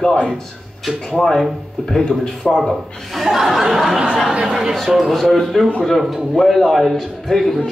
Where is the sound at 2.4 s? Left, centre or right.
Centre.